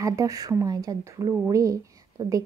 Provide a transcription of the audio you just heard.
ঝাড় দেওয়ার সময় যা ধুলো ওড়ে তো।